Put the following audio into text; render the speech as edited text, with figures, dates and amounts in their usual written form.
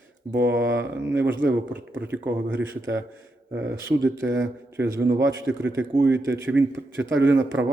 Бо неважливо, проти кого ви грішите, судите, чи звинувачуєте, критикуєте, чи та людина права.